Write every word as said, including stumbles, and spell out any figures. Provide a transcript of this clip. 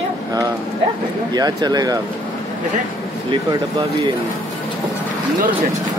हाँ, यहाँ चलेगा। स्लीपर डब्बा भी है इंदौर से।